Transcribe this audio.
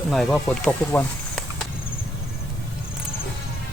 หน่อยเพราะฝนตกทุกวัน